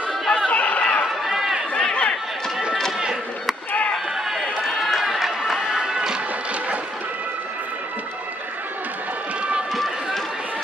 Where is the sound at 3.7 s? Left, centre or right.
Left.